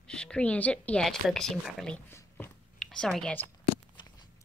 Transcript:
Screen, is it? Yeah, it's focusing properly. Sorry, guys.